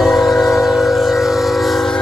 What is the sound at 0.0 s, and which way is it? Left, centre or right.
Train, centre.